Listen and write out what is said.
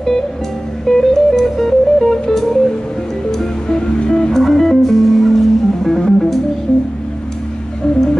(no speech)